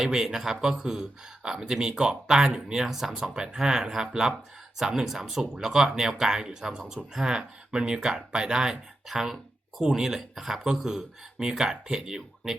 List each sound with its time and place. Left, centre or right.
0.0 s speech: centre
10.2 s speech: centre